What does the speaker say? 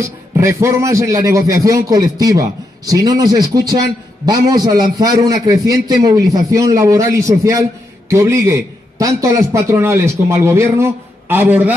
Reformas en la negociación colectiva. Si no nos escuchan, vamos a lanzar una creciente movilización laboral y social que obligue tanto a las patronales como al gobierno a abordar.